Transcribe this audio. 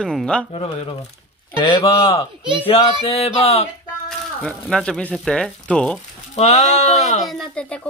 건가? 열어봐, 열어봐. 대박. 야, 대박. 나 좀見せて。どう？ 와. こうやってなってて、こ。